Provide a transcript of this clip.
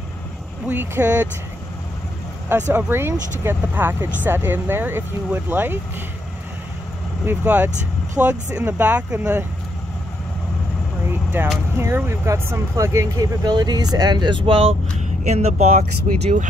We could arrange to get the package set in there if you would like. We've got plugs in the back and the right down here. We've got some plug-in capabilities, and as well in the box we do